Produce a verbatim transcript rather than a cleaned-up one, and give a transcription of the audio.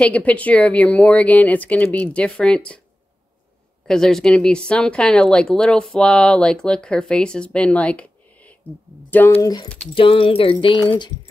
Take a picture of your Morrigan. It's going to be different because there's going to be some kind of like little flaw. Like, look, her face has been like dung, dung or dinged.